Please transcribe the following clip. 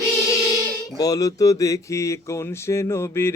বলো তো দেখি কোন সে নবীর।